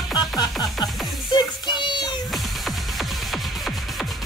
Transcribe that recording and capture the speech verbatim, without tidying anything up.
Six keys!